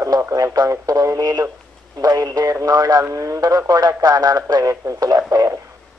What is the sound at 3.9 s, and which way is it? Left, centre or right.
Speech, right.